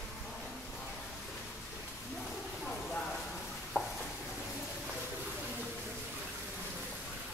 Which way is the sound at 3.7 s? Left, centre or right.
Left.